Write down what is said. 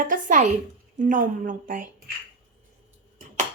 แล้วก็ใส่นมลงไป